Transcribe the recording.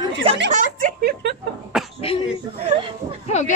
他们不要。